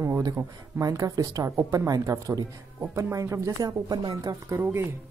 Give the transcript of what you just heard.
वो देखो Minecraft start, open Minecraft, sorry open Minecraft. जैसे आप ओपन माइनक्राफ्ट करोगे।